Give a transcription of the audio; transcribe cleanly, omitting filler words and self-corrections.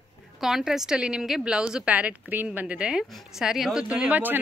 ಕಾಂಟ್ರಾಸ್ಟಲ್ಲಿ ನಿಮಗೆ blouse parrot green ಬಂದಿದೆ. ಸ್ಯಾರಿ ಅಂತೂ ತುಂಬ.